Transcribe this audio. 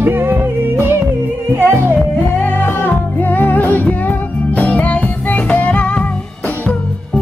Yeah. Now you think that I.